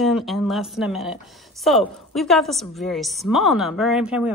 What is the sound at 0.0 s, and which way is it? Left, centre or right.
A woman's voice, centre.